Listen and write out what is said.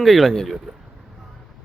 இளைஞர்கள்.